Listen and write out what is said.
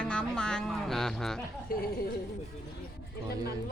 งำมัง นะฮะ